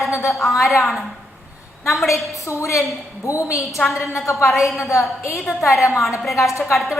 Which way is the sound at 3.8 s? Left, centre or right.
Centre.